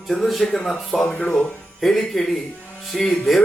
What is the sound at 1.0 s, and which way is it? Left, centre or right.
A man's voice, centre.